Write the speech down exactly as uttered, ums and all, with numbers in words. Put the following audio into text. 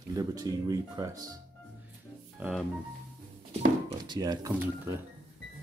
Liberty Repress. Um, but yeah, it comes with the